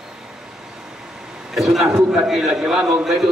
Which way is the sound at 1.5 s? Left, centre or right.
Centre.